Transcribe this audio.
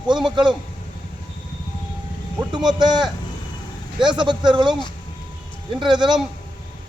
பொதுமக்களும் ஒட்டுமொத்த தேசபக்தர்களும் இன்றைய தினம்.